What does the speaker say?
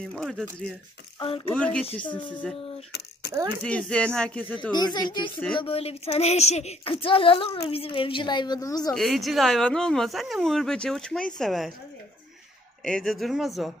Orada duruyor. Uğur getirsin size. Bizi izleyen herkese de uğur Neyse diyor ki getirsin. buna böyle bir tane şey kutu alalım mı, bizim evcil hayvanımız olsun. Evcil hayvan olmaz. Annem uğur böceği uçmayı sever. Evde durmaz o.